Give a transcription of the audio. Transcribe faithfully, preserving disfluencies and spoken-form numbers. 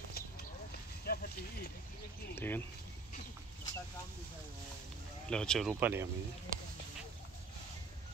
দেখেন, এটা হচ্ছে রূপালি আম।